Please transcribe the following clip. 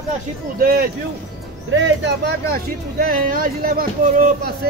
Abacaxi por 10, viu? 3 abacaxi por 10 reais e leva a coroa, parceiro.